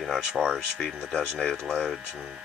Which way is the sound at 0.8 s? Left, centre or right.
Centre.